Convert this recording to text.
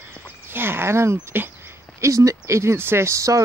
Yeah, and he didn't say so.